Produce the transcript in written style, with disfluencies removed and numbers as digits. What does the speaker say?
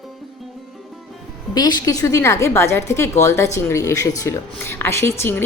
বেশ কিছুদিন আগে বাজার থেকে গলদা চিংড়ি এসেছিল, আর সেই চিংড়ি।